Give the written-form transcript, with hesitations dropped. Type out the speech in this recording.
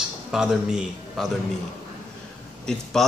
Bother me. Bother me. It.